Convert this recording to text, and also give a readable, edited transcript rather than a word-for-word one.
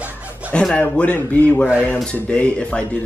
And I wouldn't be where I am today if I didn't.